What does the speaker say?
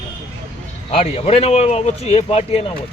ఆడు ఎవడైనా అవ్వచ్చు, ఏ పార్టీ అయినా అవ్వచ్చు.